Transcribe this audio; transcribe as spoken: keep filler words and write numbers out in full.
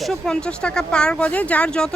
পঞ্চাশ টাকা পার গজে, যার যত।